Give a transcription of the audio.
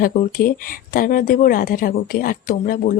ঠাকুরকে, তারপর দেবো রাধা ঠাকুরকে। আর তোমরা বলো।